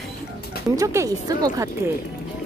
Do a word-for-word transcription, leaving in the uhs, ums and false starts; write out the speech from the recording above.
왼쪽에 있을 것 같아.